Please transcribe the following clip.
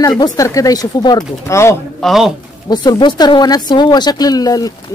البوستر كده يشوفوه برضو. اهو اهو. بصوا البوستر هو نفسه، هو شكل.